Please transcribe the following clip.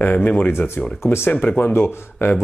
memorizzazione. Come sempre quando